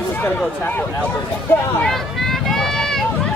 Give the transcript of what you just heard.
Just gotta go tackle Albert.